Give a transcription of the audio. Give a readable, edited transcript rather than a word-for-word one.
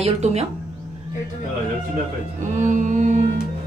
12명? 12명. 12명까지.